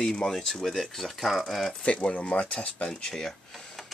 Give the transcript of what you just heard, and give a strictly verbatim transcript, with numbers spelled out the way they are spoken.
Monitor with it because I can't uh, fit one on my test bench here.